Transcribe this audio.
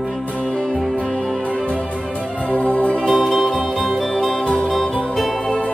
(no speech)